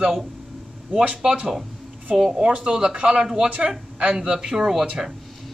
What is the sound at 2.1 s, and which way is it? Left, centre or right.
Speech, centre.